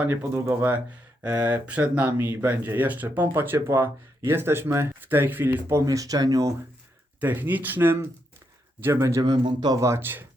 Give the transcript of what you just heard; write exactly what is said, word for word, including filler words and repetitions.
Podłogowe. E, Przed nami będzie jeszcze pompa ciepła. Jesteśmy w tej chwili w pomieszczeniu technicznym, gdzie będziemy montować.